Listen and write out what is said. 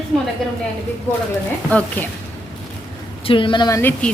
మా దగ్గర ఉన్నాయండి బిగ్ బోర్డర్లోనే. ఓకే, చూడండి, మనం అన్ని.